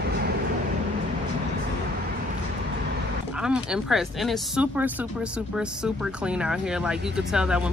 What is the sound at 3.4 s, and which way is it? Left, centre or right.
Speech, centre.